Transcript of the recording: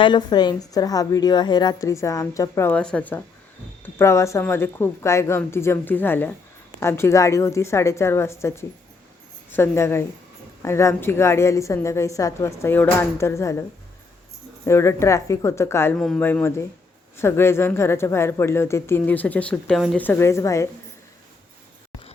Hello friends, तर हा video आहे रात्रीचा आमच्या प्रवासाचा. तर प्रवासामध्ये खूप काय गमती जमती झाल्या. आमची गाडी होती 4:30 वाजताची संध्याकाळी आणि आमची गाडी आली संध्याकाळी 7 वाजता. एवढं अंतर झालं, एवढं ट्रॅफिक होतं काल मुंबईमध्ये. सगळेजण घराच्या बाहेर पडले होते. 3 दिवसाच्या सुट्ट्या म्हणजे सगळेच बाहेर.